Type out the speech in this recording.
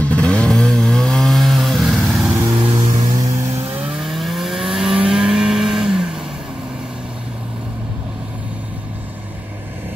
(no speech)